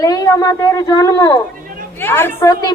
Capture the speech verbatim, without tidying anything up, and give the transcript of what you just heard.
এই আমাদের জন্ম আর প্রতি।